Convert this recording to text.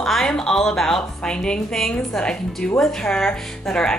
I am all about finding things that I can do with her that are